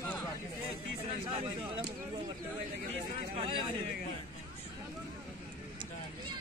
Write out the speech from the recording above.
30 رن.